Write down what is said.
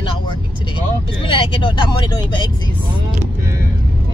Not working today. Okay. It's really like, you know, that money don't even exist. Okay.